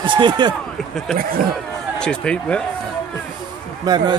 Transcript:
Cheers, Pete. Yeah. Mad.